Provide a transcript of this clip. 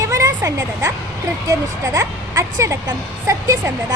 സേവന സന്നദ്ധത, കൃത്യനിഷ്ഠത, അച്ചടക്കം, സത്യസന്ധത.